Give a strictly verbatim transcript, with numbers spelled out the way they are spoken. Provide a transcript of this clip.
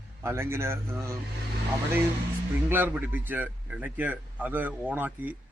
അല്ലെങ്കിൽ അവിടെയും സ്പ്രിംഗ്ലർ പിടിപ്പിച്ച് ഇടയ്ക്ക് അത് ഓണാക്കി.